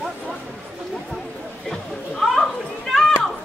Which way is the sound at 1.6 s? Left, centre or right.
Centre.